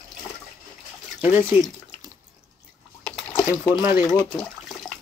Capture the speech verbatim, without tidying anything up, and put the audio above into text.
Es decir, en forma de voto.